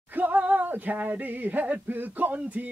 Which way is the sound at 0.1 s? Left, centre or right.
Right.